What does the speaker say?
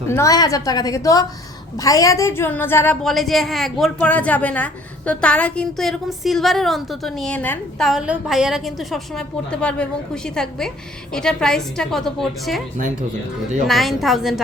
9,000 টাকা থেকে। তো ভাইয়াদের জন্য যারা বলে যে হ্যাঁ গোল্ড পরা যাবে না, তো তারা কিন্তু এরকম সিলভারের অন্তত নিয়ে নেন, তাহলেও ভাইয়ারা কিন্তু সবসময় পড়তে পারবে এবং খুশি থাকবে। এটার প্রাইসটা কত পড়ছে? 9,000। 9,000।